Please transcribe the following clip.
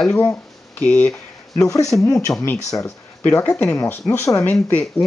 Algo que lo ofrecen muchos mixers, pero acá tenemos no solamente